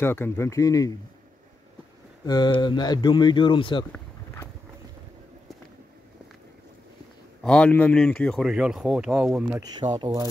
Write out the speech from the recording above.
مساكن فهمتيني، ما عندهم ما يديروا مساكن. ها الماء منين كيخرج الخوت، ها هو من هاد الشاطو.